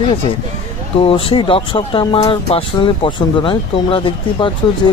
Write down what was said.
ঠিক আছে? তো সেই ডগ শপটা আমার পার্সোনালি পছন্দ নয়। তোমরা দেখতেই পাচ্ছ যে।